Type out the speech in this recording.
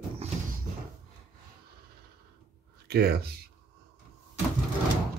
Gas.